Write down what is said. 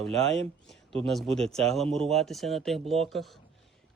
Тут у нас буде цегла муруватися на тих блоках.